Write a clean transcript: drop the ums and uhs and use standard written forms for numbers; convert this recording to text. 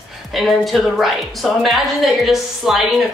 And then to the right. So imagine that you're just sliding.